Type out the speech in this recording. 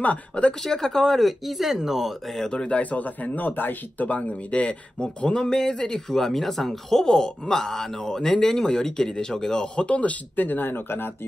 まあ、私が関わる以前の、踊る大捜査線の大ヒット番組で、もうこの名台詞は皆さんほぼ、まあ、年齢にもよりけりでしょうけど、ほとんど知ってんじゃないのかなってい